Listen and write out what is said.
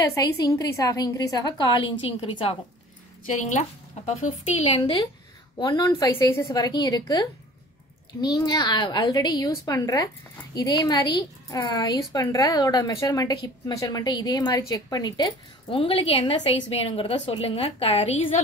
Size increase ஆக increase ஆக கால் inch increase ஆகும். சரிங்களா? அப்போ 50லேருந்து 115 சைஸஸ் வரைக்கும் இருக்குது. நீங்கள் ஆல்ரெடி யூஸ் பண்ணுற இதே மாதிரி யூஸ் பண்ணுற அதோட மெஷர்மெண்ட்டை, ஹிப் மெஷர்மெண்ட்டை இதே மாதிரி செக் பண்ணிவிட்டு உங்களுக்கு என்ன சைஸ் வேணுங்கிறத சொல்லுங்கள். ரீசல்.